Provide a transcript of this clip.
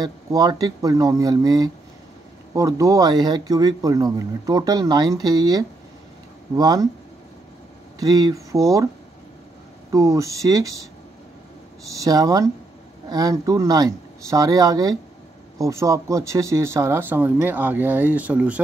Quartic polynomial में और 2 आए हैं क्यूबिक पॉलिनोमियल में। टोटल 9 थे ये, 1 3 4 2 6 7 एंड 2 9 सारे आ गए। होप सो आपको अच्छे से सारा समझ में आ गया है ये सोल्यूशन।